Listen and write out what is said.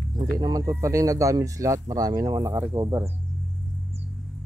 Hindi naman totally na damage lahat. Marami naman naka-recover eh.